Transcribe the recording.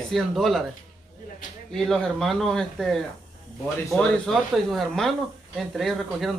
$100. Y los hermanos Boris Sorto y sus hermanos, entre ellos recogieron